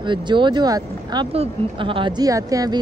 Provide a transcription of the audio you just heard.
जो जो अब हाजी आते हैं भी।